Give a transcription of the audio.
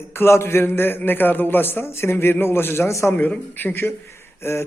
Cloud üzerinde ne kadar da ulaşsa senin verine ulaşacağını sanmıyorum. Çünkü